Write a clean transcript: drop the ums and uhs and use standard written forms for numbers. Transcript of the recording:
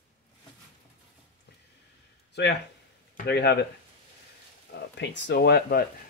So yeah, there you have it. Paint's still wet, but